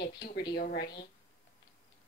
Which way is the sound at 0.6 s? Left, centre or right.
Left.